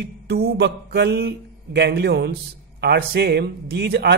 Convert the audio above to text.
Two buccal ganglions are same. These are